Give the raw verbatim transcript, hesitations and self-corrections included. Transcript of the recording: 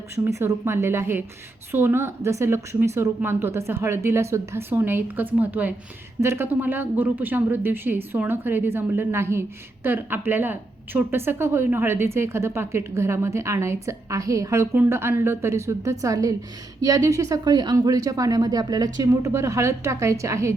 लक्ष्मी स्वरूप मानलेलं आहे. सोनं जसं लक्ष्मी स्वरूप मानतो तसं हळदीला सुद्धा सोन्या इतकंच महत्त्व आहे. जर का तुम्हाला गुरुपुष्यामृत दिवशी सोनं खरेदी जमलं नाही तर आपल्याला छोटंसं का होईना हळदीचं एखादं पाकिट घरामध्ये आणायचं आहे. हळकुंड आणलं तरीसुद्धा चालेल. या दिवशी सकाळी आंघोळीच्या पाण्यामध्ये आपल्याला चिमूटभर हळद टाकायची आहे.